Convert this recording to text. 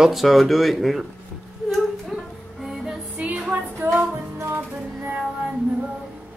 Tot zo, doei. Didn't see what's going on, but now I know.